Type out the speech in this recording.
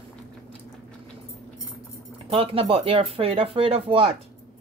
Talking about they're afraid. Afraid of what?